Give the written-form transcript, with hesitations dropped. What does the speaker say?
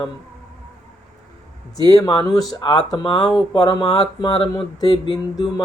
যে মানুষ আত্মা ও পরমাত্মার মধ্যে বিন্দু।